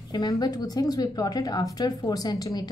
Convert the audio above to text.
Remember two things, we plot it after 4 cm.